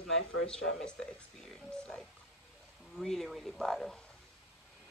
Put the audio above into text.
My first trimester experience, like really, really bad.